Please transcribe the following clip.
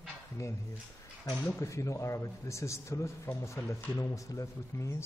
Again here. And look, if you know Arabic, this is thuluth from muthallath. You know muthallath, what means?